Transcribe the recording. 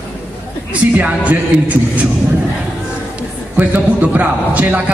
Si piange il ciuccio. A questo punto, bravo, c'è la.